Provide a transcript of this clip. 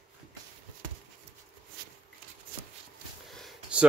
So